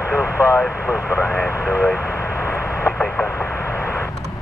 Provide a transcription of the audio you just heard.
25 loop, Ryanair 28, 68.